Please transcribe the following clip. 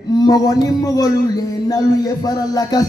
Mɔgɔ ni mɔgɔlu le n'alu ye fara la ka.